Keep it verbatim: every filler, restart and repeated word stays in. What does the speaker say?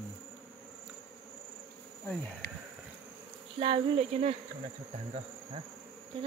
Lao như vậy cho nè. Cho nó cho tàn cơ hả?